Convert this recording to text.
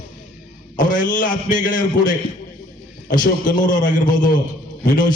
ಅವರ ಎಲ್ಲ ಆತ್ಮೀಯ ಗೆಳೆಯರು ಕೂಡ, ಅಶೋಕ್ ಕನ್ನೂರ್ ಅವರಾಗಿರ್ಬೋದು, ವಿನೋದ್.